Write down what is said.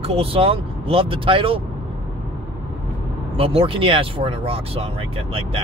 Cool song. Love the title. What more can you ask for in a rock song like that?